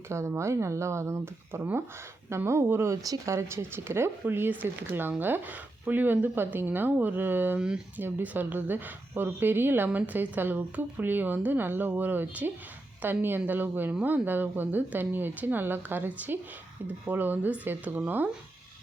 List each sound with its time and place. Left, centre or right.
0.1 s speech: right
2.9 s speech: right
3.3 s a woman's voice: right